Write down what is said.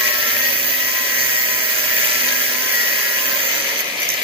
(no speech)